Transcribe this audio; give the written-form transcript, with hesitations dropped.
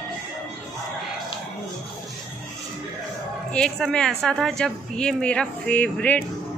एक समय ऐसा था जब ये मेरा फेवरेट।